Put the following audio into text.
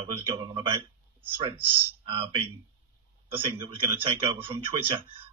Was going on about Threads being the thing that was going to take over from Twitter.